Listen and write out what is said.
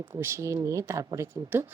কষিয়ে নিয়ে তারপরে কিন্তু।